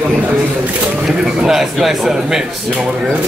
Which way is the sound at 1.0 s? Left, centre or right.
Centre.